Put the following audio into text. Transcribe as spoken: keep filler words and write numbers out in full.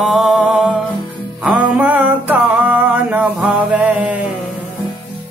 हमका न भावे।